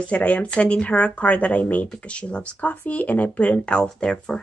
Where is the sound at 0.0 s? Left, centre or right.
Left.